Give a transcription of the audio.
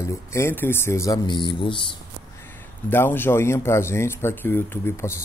Entre os seus amigos. Dá um joinha pra gente, para que o YouTube possa